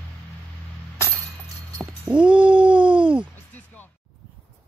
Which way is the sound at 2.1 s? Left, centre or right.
Right.